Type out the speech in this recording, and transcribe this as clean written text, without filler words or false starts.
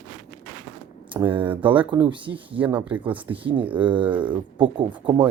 Далеко не у всіх є, наприклад, стихійні в команді.